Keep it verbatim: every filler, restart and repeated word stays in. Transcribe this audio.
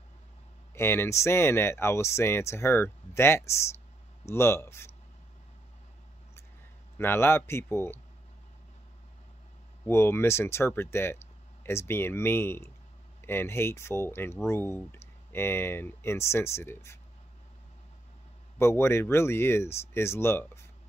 And in saying that, I was saying to her, that's love. Now, a lot of people will misinterpret that as being mean and hateful and rude and insensitive. But what it really is, is love.